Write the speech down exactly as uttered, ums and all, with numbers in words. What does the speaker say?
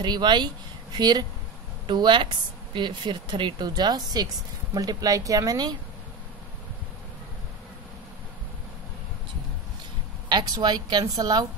Three Y, फिर to x, फिर three to जा सिक्स। मल्टीप्लाई किया मैंने, x Y cancel out.